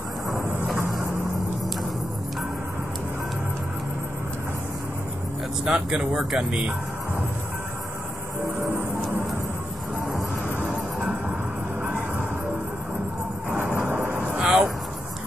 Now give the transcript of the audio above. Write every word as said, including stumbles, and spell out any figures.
That's not gonna work on me. Ow.